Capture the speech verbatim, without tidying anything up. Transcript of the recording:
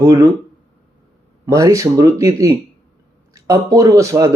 પ્રભુનું મારી સમૃદ્ધિથી અપૂર્વ સ્વાગત.